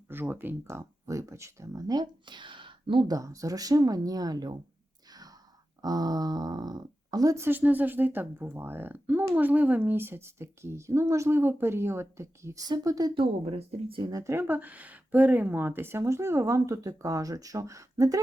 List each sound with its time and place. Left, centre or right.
0.1 s speech: right
1.9 s speech: right
3.1 s speech: right
5.8 s speech: right
7.3 s speech: right
12.6 s speech: right
14.3 s speech: right